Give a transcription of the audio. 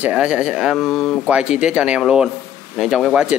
Sẽ quay chi tiết cho anh em luôn. Để trong cái quá trình.